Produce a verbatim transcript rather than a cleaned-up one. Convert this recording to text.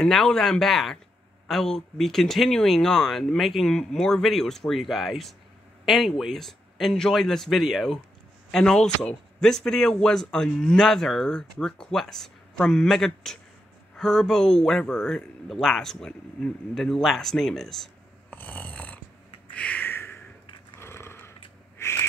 And now that I'm back, I will be continuing on making more videos for you guys. Anyways, enjoy this video. And also, this video was another request from Mega Turbo, whatever the last one, the last name is.